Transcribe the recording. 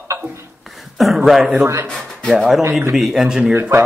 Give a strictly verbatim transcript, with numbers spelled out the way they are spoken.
Right, it'll, yeah, I don't need to be engineered properly.